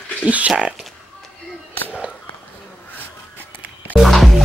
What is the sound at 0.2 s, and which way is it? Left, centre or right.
Speech, right.